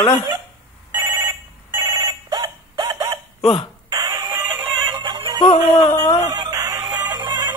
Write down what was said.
Lah. Wah. Wah.